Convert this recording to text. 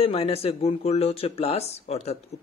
মাইনাসে গুণ করলে হচ্ছে প্লাস, অর্থাৎ।